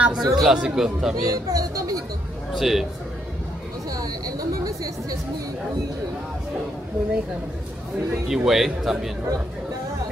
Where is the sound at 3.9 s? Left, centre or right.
Right.